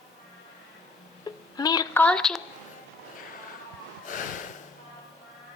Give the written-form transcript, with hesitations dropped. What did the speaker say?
మీరు కాల్.